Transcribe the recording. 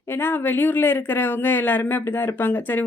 ஏன்னா வெளியூரில் இருக்கிறவங்க எல்லாருமே அப்படி தான் இருப்பாங்க. சரி.